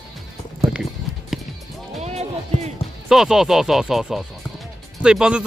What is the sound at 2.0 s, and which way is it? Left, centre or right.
Music, right.